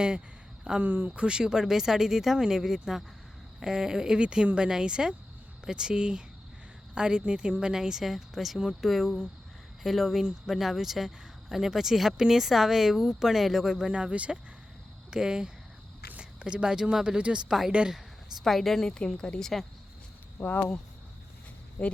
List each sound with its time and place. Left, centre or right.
0.8 s speech: right
1.2 s speech: centre
13.9 s speech: right
18.4 s speech: centre
18.9 s speech: centre
20.4 s speech: left